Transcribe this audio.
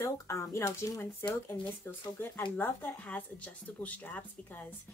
Silk, you know, genuine silk, and this feels so good. I love that it has adjustable straps because